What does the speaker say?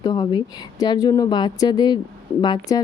তো হবেই, যার জন্য বাচ্চারা।